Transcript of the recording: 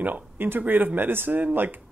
Integrative medicine, like,